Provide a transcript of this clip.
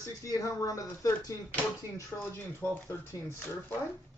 6800 onto the 13-14 Trilogy and 12-13 Certified.